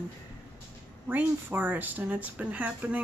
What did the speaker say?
Rainforest, and it's been happening.